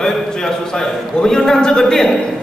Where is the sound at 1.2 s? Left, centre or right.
Centre.